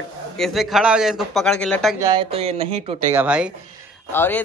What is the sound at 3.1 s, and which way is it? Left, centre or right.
Speech, centre.